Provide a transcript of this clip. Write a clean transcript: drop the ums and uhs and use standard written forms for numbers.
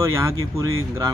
और यहाँ की पूरी ग्रामीण।